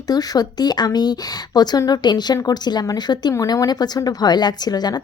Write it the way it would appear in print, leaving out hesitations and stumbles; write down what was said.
কিন্তু সত্যি আমি প্রচণ্ড টেনশন করছিলাম, মানে সত্যি মনে মনে প্রচণ্ড ভয় লাগছিল জানো।